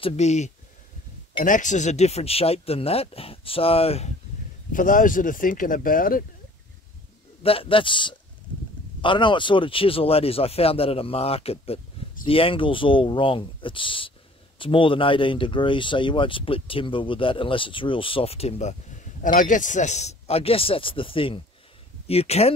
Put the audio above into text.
To be, an axe is a different shape than that. So for those that are thinking about it, that's, I don't know what sort of chisel that is. I found that at a market, but the angle's all wrong. It's more than 18 degrees, so you won't split timber with that unless it's real soft timber. And I guess that's the thing. You can